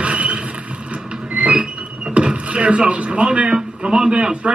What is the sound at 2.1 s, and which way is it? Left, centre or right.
A man's voice, right.